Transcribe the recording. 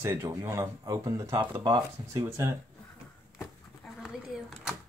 Sigil, you want to open the top of the box and see what's in it? I really do.